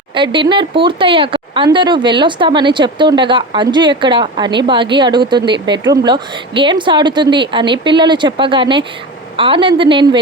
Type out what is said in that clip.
Dinner పూర్తయ్యాక అందరూ వెళ్ళొస్తామని చెప్తుండగా అంజు ఎక్కడా అని బాగి అడుగుతుంది. బెడ్రూమ్లో గేమ్స్ ఆడుతుంది అని పిల్లలు చెప్పగానే ఆనంద్ నేను.